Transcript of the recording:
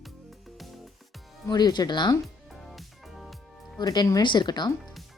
மூடி வச்சிடலாம். ஒரு 10 மினிட்ஸ் இருக்கட்டும்.